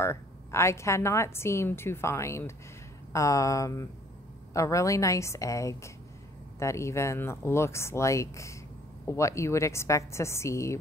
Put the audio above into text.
I cannot seem to find a really nice egg that even looks like what you would expect to see.